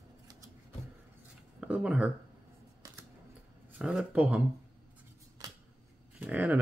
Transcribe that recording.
Another one of her. Another Poham. And